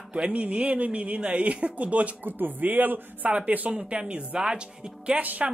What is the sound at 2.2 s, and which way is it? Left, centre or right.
Speech, right.